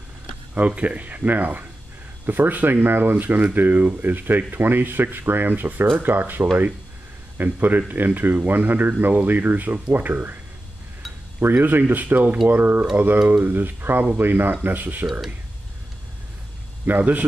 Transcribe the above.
Okay, now, the first thing Madeline's going to do is take 26 grams of ferric oxalate and put it into 100 milliliters of water. We're using distilled water, although it is probably not necessary. Now this